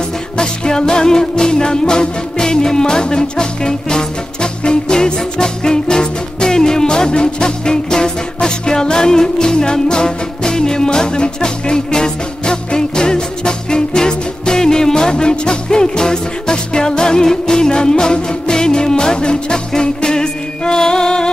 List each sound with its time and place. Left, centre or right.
0.4 s music: centre